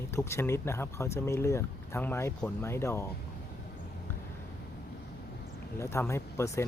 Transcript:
ทุกชนิดนะครับ เขาจะไม่เลือกทั้งไม้ผลไม้ดอก แล้วทำให้เปอร์เซ็นต์